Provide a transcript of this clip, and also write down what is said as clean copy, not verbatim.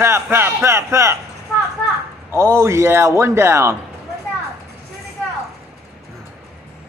Pap, pap, pap, pap. Pop, pop. Oh yeah, one down. One down. Two to go.